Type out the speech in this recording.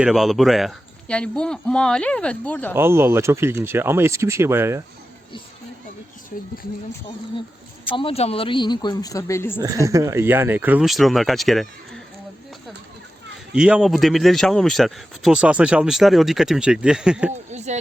Yere bağlı buraya. Yani bu mahalle, evet, burada. Allah Allah, çok ilginç ya. Ama eski bir şey bayağı ya. Eski tabii ki, Sovyet Birliği'nden kaldı. Ama camları yeni koymuşlar belli zaten. Yani kırılmıştır onlar kaç kere. Olabilir tabii ki. İyi ama bu demirleri çalmamışlar. Futbol sahasına çalmışlar ya, o dikkatimi çekti. Bu özel.